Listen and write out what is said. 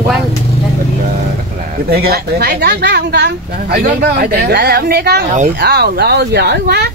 Phải gớt đó không con? Phải gớt đó không? Lại lụm đi con. Ồ, giỏi quá.